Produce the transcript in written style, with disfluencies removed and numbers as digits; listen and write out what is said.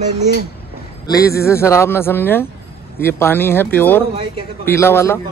Please इसे शराब ना समझें, ये पानी है प्योर पीला वाला।